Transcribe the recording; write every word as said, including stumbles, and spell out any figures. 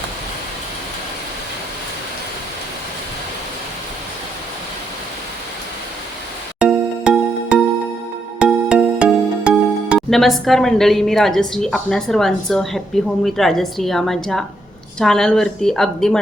नमस्कार मंडळी, मी राजश्री, आपणा सर्वांचं happy home with Rajshri या माझ्या चॅनलवरती अगदी.